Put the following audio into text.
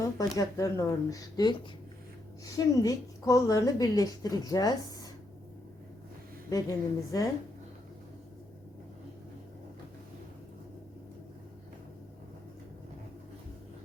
Bacaklarını örmüştük. Şimdi kollarını birleştireceğiz bedenimize.